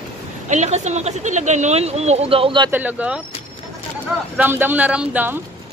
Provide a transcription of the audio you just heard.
Ang lakas naman kasi talaga nun. Umuuga-uga talaga. Ramdam na ramdam.